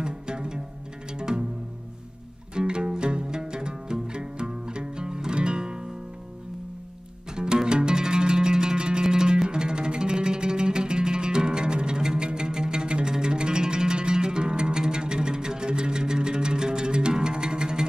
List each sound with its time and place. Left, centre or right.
0.0 s music: right
2.5 s music: right
7.3 s zither: right
9.0 s music: right